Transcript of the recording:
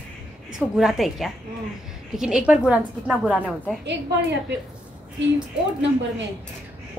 इसको घुराते हैं क्या? हाँ। लेकिन एक बार घुराने से कितना घुराना होता है? एक बार यहाँ पे ऑड नंबर में।